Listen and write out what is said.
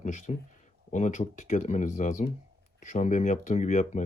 Yapmıştım. Ona çok dikkat etmeniz lazım. Şu an benim yaptığım gibi yapmayın.